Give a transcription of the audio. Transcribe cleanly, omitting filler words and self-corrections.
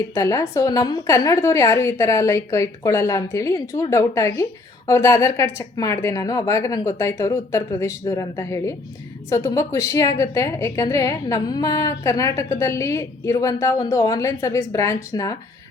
ಇತ್ತಲ್ಲ. ಸೊ ನಮ್ಮ ಕನ್ನಡದವ್ರು ಯಾರು ಈ ಥರ ಲೈಕ್ ಇಟ್ಕೊಳ್ಳಲ್ಲ ಅಂಥೇಳಿ ಒಂಚೂರು ಡೌಟಾಗಿ ಅವ್ರದ್ದು ಆಧಾರ್ ಕಾರ್ಡ್ ಚೆಕ್ ಮಾಡಿದೆ ನಾನು. ಅವಾಗ ನಂಗೆ ಗೊತ್ತಾಯ್ತು ಅವರು ಉತ್ತರ ಪ್ರದೇಶದವ್ರು ಅಂತ ಹೇಳಿ. ಸೊ ತುಂಬ ಖುಷಿ ಆಗುತ್ತೆ, ಏಕೆಂದರೆ ನಮ್ಮ ಕರ್ನಾಟಕದಲ್ಲಿ ಇರುವಂಥ ಒಂದು ಆನ್ಲೈನ್ ಸರ್ವಿಸ್ ಬ್ರ್ಯಾಂಚ್ನ.